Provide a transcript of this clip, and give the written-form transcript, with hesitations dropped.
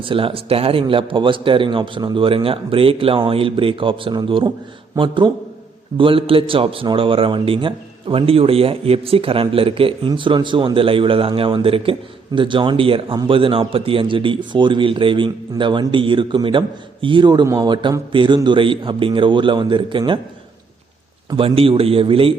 சில ஸ்டேரிங்கில் power steering option வந்து வருங்க. பிரேக்கில் oil break option வந்து வரும் மற்றும் டுவல் கிளச் ஆப்ஷனோட வர்ற வண்டிங்க. வண்டியுடைய எஃப்சி கரண்டில் இருக்குது. இன்சூரன்ஸும் வந்து லைவில் தாங்க வந்திருக்கு. இந்த John Deere 5045D 4 wheel driving இந்த வண்டி இருக்கும் இடம் ஈரோடு மாவட்டம் பெருந்துறை அப்படிங்கிற ஊரில் வந்து இருக்குங்க. வண்டியுடைய விலை